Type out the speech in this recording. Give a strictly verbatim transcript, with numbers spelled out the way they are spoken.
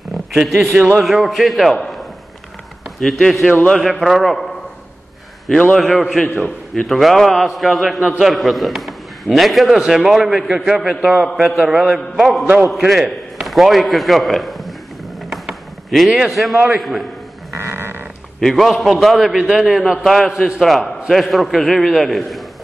Че ти си лъжеучител и ти си лъжепророк и лъжеучител. И тогава аз казах на църквата, нека да се молиме какъв е този Петър Велев, Бог да открие кой и какъв е. И ние се молихме. И Господ даде видение на тая сестра. Сестро, кажи видението.